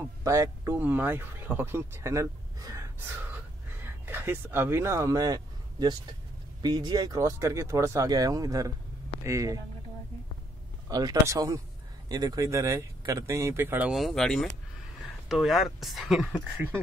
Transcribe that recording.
Back to my vlogging channel. Guys अभी ना मैं just PGI cross करके थोड़ा सा आगे आया हूँ। इधर ये अल्ट्रासाउंड, ये देखो इधर है, करते हैं, यहीं पे खड़ा हुआ हूँ गाड़ी में। तो यार सीन।